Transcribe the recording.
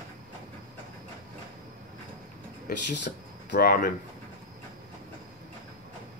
It's just a Brahmin.